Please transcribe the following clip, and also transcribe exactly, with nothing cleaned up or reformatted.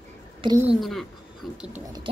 Three ഇങ്ങനെ ആക്കിയിട്ട് വരയ്ക്കാം.